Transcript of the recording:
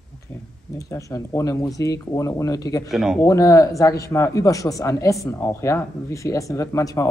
Okay, nicht sehr schön. Ohne Musik, ohne unnötige, ohne, sage ich mal, Überschuss an Essen auch, ja? Wie viel Essen wird manchmal